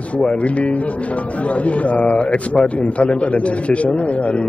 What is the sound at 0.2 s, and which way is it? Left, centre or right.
Speech, left.